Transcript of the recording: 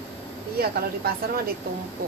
Iya, kalau di pasar mah ditumpuk.